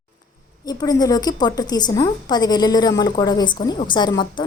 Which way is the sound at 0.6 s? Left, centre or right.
Centre.